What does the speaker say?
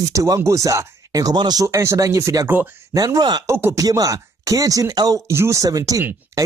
51 goals a nkɔmɔ no so ɛnhyɛ da nyɛ fidi agorɔ. Na nnora a ɔkɔpie mu a KHNL U17.